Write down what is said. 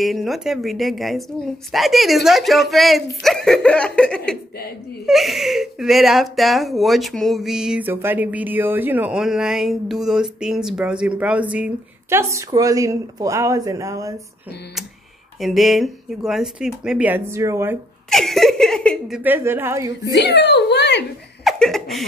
Not every day, guys. No. Studying is not your friends. Study. Then after, watch movies or funny videos, you know, online, do those things, browsing, browsing, just scrolling for hours and hours. And then you go and sleep, maybe at 01. Depends on how you feel. 01.